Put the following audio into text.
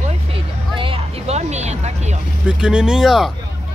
Oi, filha. É igual a minha, tá aqui, ó. Pequenininha.